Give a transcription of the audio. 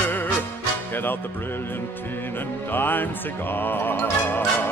Get out the brilliantine and dime cigar.